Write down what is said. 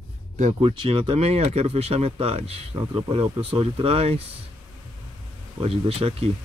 Tem a cortina também, ah, quero fechar metade, não atrapalhar o pessoal de trás. Pode deixar aqui.